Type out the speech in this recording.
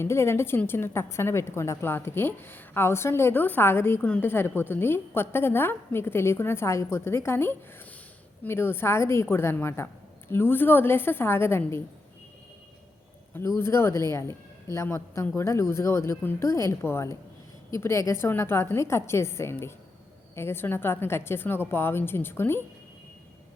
లేదంటే చిన్న చిన్న టక్స్ అయినా పెట్టుకోండి ఆ క్లాత్కి. అవసరం లేదు, సాగదీయకుండా ఉంటే సరిపోతుంది. కొత్త కదా, మీకు తెలియకుండా సాగిపోతుంది. కానీ మీరు సాగదీయకూడదు అనమాట. లూజ్గా వదిలేస్తే సాగదండి, లూజ్గా వదిలేయాలి. ఇలా మొత్తం కూడా లూజ్గా వదులుకుంటూ వెళ్ళిపోవాలి. ఇప్పుడు ఎగస్ట్రా ఉన్న క్లాత్ని కట్ చేసేయండి. ఎగస్ట్రా ఉన్న క్లాత్ని కట్ చేసుకుని ఒక పావు ఇంచు ఉంచుకుని.